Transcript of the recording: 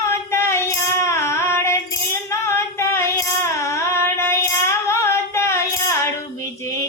દયાળ, દિલનો દયાળ, આવો દયાળુ બીજે.